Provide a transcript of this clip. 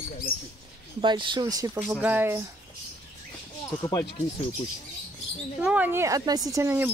Большущие попугаи. Только пальчики не суй, укусит. Ну, они относительно не.